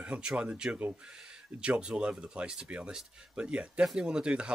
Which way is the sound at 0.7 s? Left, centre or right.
Right.